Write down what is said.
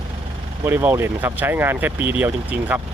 บริวาเลนครับใช้งานแค่ปีเดียวจริง ๆ ครับ